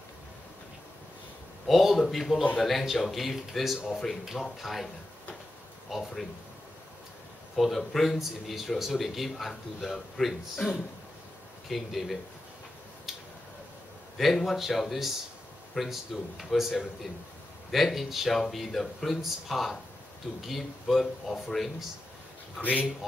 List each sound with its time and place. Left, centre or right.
1.7 s speech: centre
5.9 s speech: centre
7.5 s speech: centre
11.7 s speech: centre
14.1 s speech: centre
22.6 s speech: left